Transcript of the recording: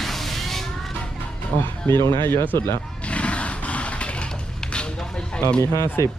อ๋อมีตรงนั้นเยอะสุดแล้ว เรามี50